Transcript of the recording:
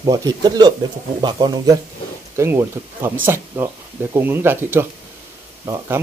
Bò thịt chất lượng để phục vụ bà con nông dân, cái nguồn thực phẩm sạch đó để cung ứng ra thị trường. Đó, cảm.